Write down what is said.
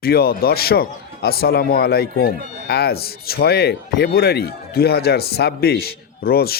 প্রিয় দর্শক, আসসালামু আলাইকুম। আজ 6 ফেব্রুয়ারি 2026 রোজ।